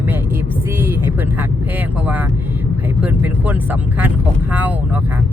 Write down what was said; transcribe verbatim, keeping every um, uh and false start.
แม่ FC ให้เพิ่นฮักแพงเพราะว่าให้เพิ่นเป็นคนสำคัญของเฮาเนาะค่ะ